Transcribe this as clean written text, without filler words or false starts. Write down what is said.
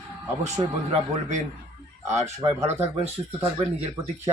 অবশ্যই বন্ধুরা বলবেন। আর সবাই ভালো থাকবেন, সুস্থ থাকবেন, নিজের প্রতি খেয়াল।